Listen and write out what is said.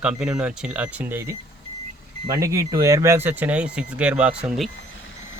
Company నుంచి వచ్చింది ఇది. బండికి 2 ఎయిర్ బ్యాగ్స్ వచ్చినాయి, 6 గేర్ బాక్స్ ఉంది.